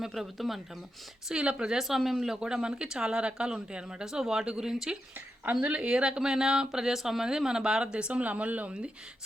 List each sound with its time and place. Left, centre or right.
0.0 s speech: centre
1.3 s speech: centre
5.6 s speech: centre